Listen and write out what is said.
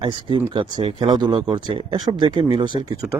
Ice cream খাচ্ছে, খেলাধুলা করছে। এসব দেখে মিলোসের কিছুটা